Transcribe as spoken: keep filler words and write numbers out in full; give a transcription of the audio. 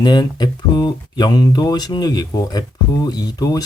에프 영도 십육이고 에프 이도.